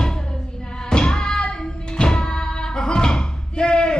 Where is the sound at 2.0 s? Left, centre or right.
Left.